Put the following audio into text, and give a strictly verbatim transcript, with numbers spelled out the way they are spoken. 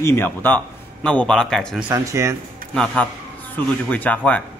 一秒不到。那我把它改成三千，那它速度就会加快。